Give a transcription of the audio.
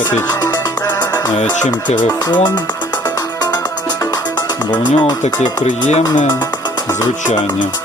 Чим телефон, бо в нього таке приємне звучання.